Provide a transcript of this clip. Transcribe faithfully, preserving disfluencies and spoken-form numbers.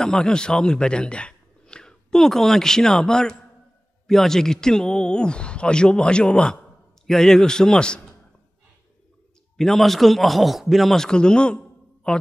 Hakim sağalmış bedende. Bu makam olan kişi ne yapar? Bir hacca gittim, oh, hacı baba, hacı baba. Ya yere gök sığmaz. Bir namaz kıldım, ah oh, bir namaz kıldım mı?